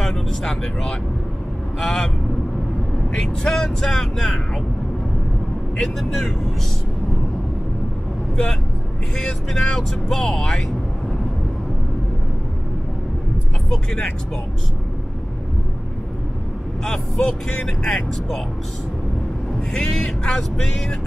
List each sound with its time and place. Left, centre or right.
0.0 s speech: centre
3.2 s speech: centre
5.8 s speech: centre
9.2 s speech: centre
13.7 s speech: centre
16.8 s speech: centre
19.7 s speech: centre